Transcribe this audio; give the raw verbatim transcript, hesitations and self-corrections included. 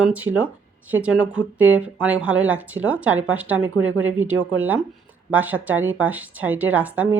ছিল, সেজন্য ঘুরতে অনেক ভালোই লাগছিল। চারিপাশটা আমি ঘুরে ঘুরে ভিডিও করলাম। বাসার চারিপাশ সাইডে রাস্তা।